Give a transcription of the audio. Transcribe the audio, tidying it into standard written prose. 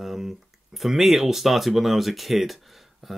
For me, it all started when I was a kid.